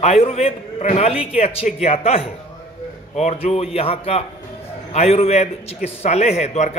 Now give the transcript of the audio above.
आयुर्वेद प्रणाली के अच्छे ज्ञाता हैं और जो यहाँ का आयुर्वेद चिकित्सालय है द्वारका।